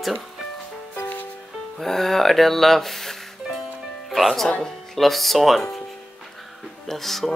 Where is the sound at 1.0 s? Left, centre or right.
Left.